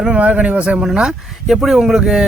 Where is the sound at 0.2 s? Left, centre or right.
Right.